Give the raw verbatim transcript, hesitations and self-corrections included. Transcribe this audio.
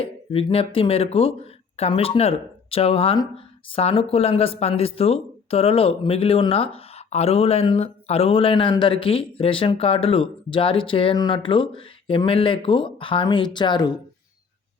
విజ్ఞప్తి మేరకు కమిషనర్ చౌహాన్ సానుకూలంగా స్పందిస్తూ త్వరలో మిగిలి ఉన్న అర్హులైన అర్హులైనందరికీ రేషన్ కార్డులు జారీ చేయనున్నట్లు ఎమ్మెల్యేకు హామీ ఇచ్చారు.